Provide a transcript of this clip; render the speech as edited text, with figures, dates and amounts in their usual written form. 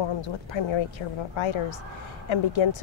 Forms with primary care providers and begin to.